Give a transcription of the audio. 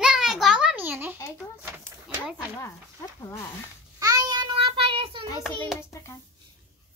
Não, é igual a minha, né? É igual assim. É igual Vai pra lá, vai pra lá. Ai, eu não apareço no Aí você vem mais pra cá.